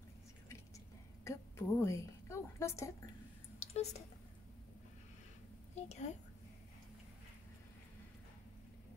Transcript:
Good boy. Oh, lost it. Lost it. There you go.